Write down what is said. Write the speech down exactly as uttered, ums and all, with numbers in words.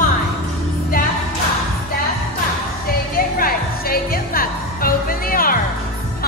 Step, clap, step, clap. Shake it right, shake it left. Open the arms.